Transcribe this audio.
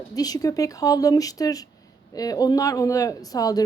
Dişi köpek havlamıştır. Onlar ona saldırmıştır.